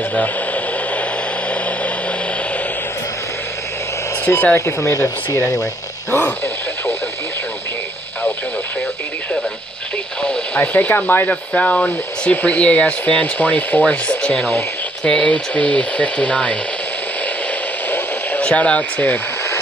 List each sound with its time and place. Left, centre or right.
4.6 s speech: left
6.1 s radio: left
10.2 s speech: centre
10.6 s speech: left
11.2 s rub: left
17.8 s a sound: left